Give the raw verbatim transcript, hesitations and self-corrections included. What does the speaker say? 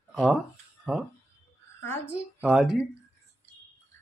हाँ हाँ। हाँ जी। हाँ जी।